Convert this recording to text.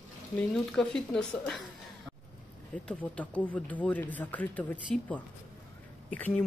Минутка фитнеса. Это вот такой вот дворик закрытого типа. И к нему